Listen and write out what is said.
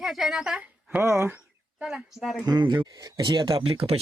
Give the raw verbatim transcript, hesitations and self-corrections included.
घ्यायची आहे ना आता? हो. चला दार. हं, घेऊ. अशी आता आपली कपाशी.